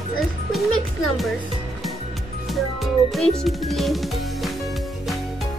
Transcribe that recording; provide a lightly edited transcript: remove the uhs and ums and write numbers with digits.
With mixed numbers. So basically,